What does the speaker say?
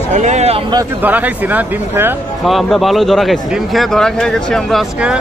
তাহলে আমরা একটু ধরা খাইছি না ডিম খেয়ে? হ্যাঁ, আমরা ভালোই ধরা খাইছি, ডিম খেয়ে ধরা খেয়ে গেছি আমরা আজকে।